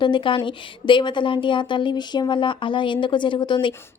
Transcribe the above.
కానీ దేవత లాంటి ఆ తల్లి విషయం వల్ల అలా ఎందుకు జరుగుతుంది?